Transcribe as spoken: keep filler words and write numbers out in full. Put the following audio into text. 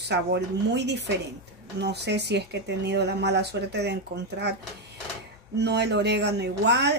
Sabor muy diferente. No sé si es que he tenido la mala suerte de encontrar no el orégano igual.